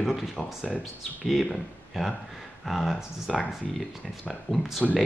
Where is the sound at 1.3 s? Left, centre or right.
Centre.